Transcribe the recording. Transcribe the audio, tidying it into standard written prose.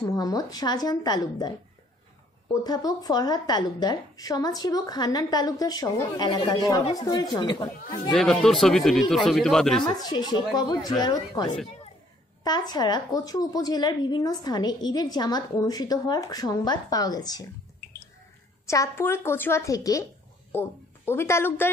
মোহাম্মদ শাহজাহান তালুকদার, অধ্যাপক ফরহাদ তালুকদার, সমাজসেবক হান্নান তালুকদার সহ এলাকার সর্বস্তরের জনগণ। এবার তোর ছবি তুলি, তোর ছবি তো বাদ রয়েছে। নামাজ শেষে কবর জিয়ারত করেন। তাছাড়া কচু উপজেলার বিভিন্ন স্থানে ঈদের জামাত অনুষ্ঠিত হওয়ার সংবাদ পাওয়া গেছে। চাঁদপুরের কচুয়া থেকে অবি তালুকদার।